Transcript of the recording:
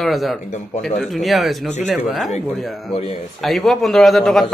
15,000। একদম 15,000। সেইটো ধুনীয়া হৈ আছে, নতুনে। 60 বঢ়িয়া। বঢ়িয়া হৈছে। আহিব 15,000 টকাত।